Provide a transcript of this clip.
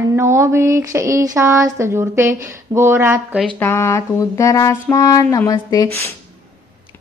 No भिक्ष ईशास्तजुर्ते घोरात् कष्टात् उद्धरास्मान् Namaste.